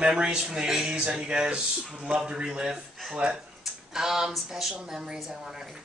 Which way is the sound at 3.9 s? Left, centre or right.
Centre.